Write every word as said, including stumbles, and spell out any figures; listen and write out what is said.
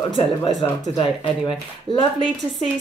I'm telling myself today. Anyway, lovely to see.